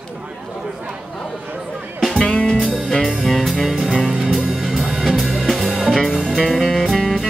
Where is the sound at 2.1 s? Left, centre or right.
Left.